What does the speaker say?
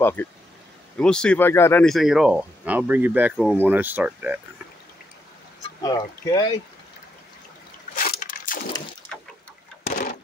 Bucket. And we'll see if I got anything at all. I'll bring you back home when I start that. Okay.